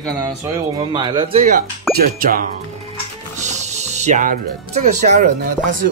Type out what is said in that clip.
这个呢，所以我们买了这个，这张虾仁。这个虾仁呢，它是。